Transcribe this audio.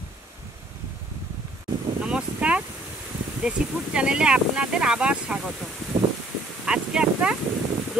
নমস্কার, দেশি ফুড চ্যানেলে আপনাদের আবার স্বাগত। আজকে একটা